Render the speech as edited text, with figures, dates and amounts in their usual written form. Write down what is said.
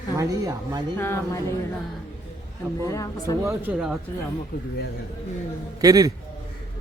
മലയാ. മലയാണ്. അപ്പോൾ ചൊവ്വാഴ്ച രാത്രി നമുക്കൊരു വേദന. കയറി.